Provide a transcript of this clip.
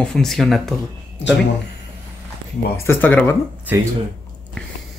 Funciona todo. ¿Está bien? Simón. Va. ¿Esto está grabando? Sí. Sí.